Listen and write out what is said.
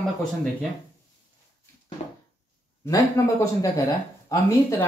Number question देखिए, 9th number question क्या कह रहा है, अमित।